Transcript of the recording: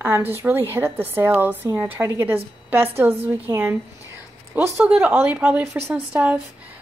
Just really hit up the sales, you know, try to get as best deals as we can. We'll still go to Aldi probably for some stuff.